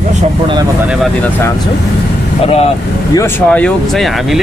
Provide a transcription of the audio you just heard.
सम्पूर्णलाई म धन्यवाद दिन चाहन्छु र यो सहयोग चाहिँ हामीले।